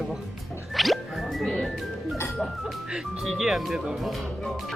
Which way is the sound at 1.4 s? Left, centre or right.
Centre.